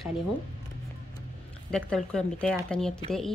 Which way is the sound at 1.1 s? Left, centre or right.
Centre.